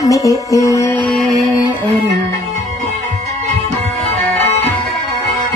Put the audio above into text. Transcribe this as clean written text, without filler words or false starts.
เมน